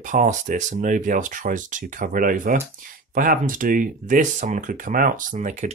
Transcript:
Past this and nobody else tries to cover it over. If I happen to do this, someone could come out and they could